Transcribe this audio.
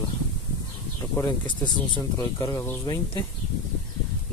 Recuerden que este es un centro de carga 220.